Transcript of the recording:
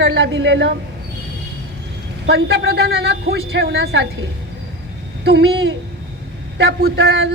ला दिलेलं. पंतप्रधानांना खुश ठेवण्यासाठी तुम्ही त्या पुतळ्याला.